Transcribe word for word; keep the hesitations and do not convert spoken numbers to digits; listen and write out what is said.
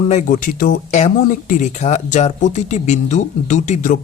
গঠিত এমন একটি রেখা যার প্রতিটি বিন্দু দুটি দ্রব্য।